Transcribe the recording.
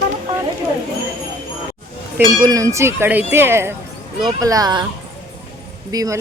Temple నుంచి ఇక్కడైతే లోపల.